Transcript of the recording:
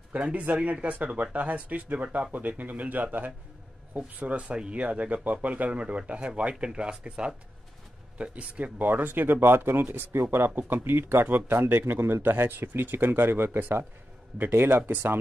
करंडी जरी net का इसका दुपट्टा है, स्टिच दुपट्टा आपको देखने को मिल जाता है। खूबसूरत सा ये आ जाएगा, पर्पल कलर में दुपट्टा है वाइट कंट्रास्ट के साथ। तो इसके बॉर्डर्स की अगर बात करूं तो इसके ऊपर आपको complete cut work done देखने को मिलता है शिफली चिकनकारी वर्क के साथ। डिटेल आपके सामने।